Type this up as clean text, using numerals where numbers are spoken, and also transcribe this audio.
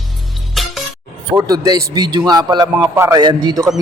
For today's video nga pala mga par, ay andito kami.